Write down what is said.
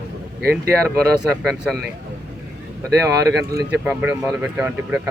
ఎన్టీఆర్ భరోసా పెన్షన్ని ఉదయం 6 గంటల నుంచి పంపిణీ మొదలుపెట్టామంటే ఇప్పుడే.